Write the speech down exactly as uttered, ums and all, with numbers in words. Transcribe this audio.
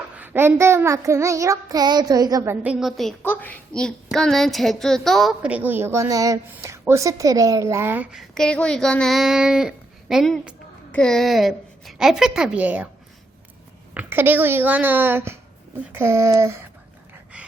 랜드마크는 이렇게 저희가 만든 것도 있고, 이거는 제주도, 그리고 이거는 오스트레일리아, 그리고 이거는 랜, 그, 에펠탑이에요. 그리고 이거는 그,